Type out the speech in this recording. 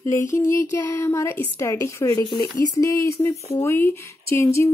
लेकिन ये क्या है हमारा स्टैटिक फील्ड के लिए, इसलिए इसमें कोई चेंजिंग।